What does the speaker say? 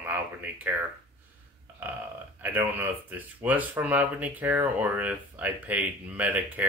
AlbanyCare. I don't know if this was from AlbanyCare or if I paid Medicare.